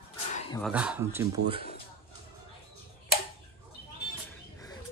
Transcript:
हे बघा आमची बोर.